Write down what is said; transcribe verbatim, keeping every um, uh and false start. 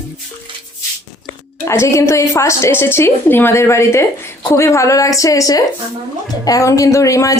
আজকে কিন্তু এই ফার্স্ট এসেছি রিমাদের বাড়িতে, খুবই ভালো লাগছে এসে। এখন কিন্তু রিমা।